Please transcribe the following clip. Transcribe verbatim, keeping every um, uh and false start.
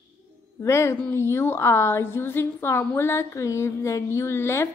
When you are using formula creams and you left